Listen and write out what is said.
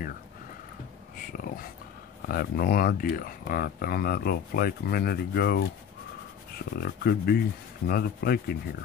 Here. So I have no idea. I found that little flake a minute ago, so there could be another flake in here.